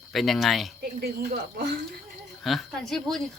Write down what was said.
เป็นยังไง เต็งดึงก็บอก ฮะ ตอนที่พูด